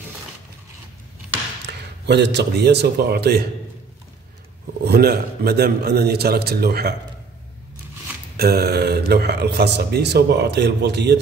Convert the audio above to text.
وحدة التغذية سوف أعطيه هنا، ما دام أنني تركت اللوحة الخاصة بي، سوف أعطيه الفولتيات.